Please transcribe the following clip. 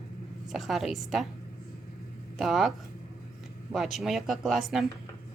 Сахариста. Так, бачимо, яка класна.